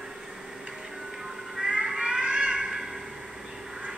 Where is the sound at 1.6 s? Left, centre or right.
Centre.